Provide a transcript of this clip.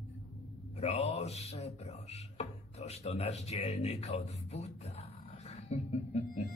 Proszę, proszę. Toż to nasz dzielny kot w butach.